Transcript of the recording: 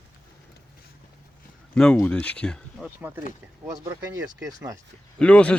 На удочке. Вот смотрите, у вас браконьерские снасти. Лесочка.